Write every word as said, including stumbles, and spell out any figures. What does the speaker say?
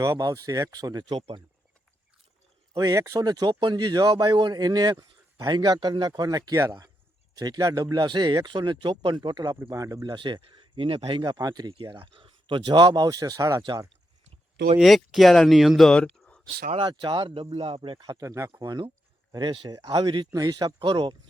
જવાબ આવશે એકસો ને ચોપન. હવે એકસો ને ચોપન જે જવાબ આવ્યો ને એને ભાંગા કરી નાખવાના ક્યારા. જેટલા ડબલા છે, એકસો ને ચોપન ટોટલ આપણી પાસે ડબલા છે, એને ભાંગા પાંત્રી ક્યારા, તો જવાબ આવશે સાડા ચાર. તો એક ક્યારાની અંદર સાડા ચાર ડબલા આપણે ખાતર નાખવાનું રહેશે. આવી રીતનો હિસાબ કરો.